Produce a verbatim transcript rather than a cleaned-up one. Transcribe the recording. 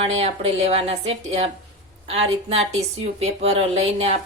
આપણે લેવાના છે. આ રીતના ટીસ્યુ પેપર લઈને.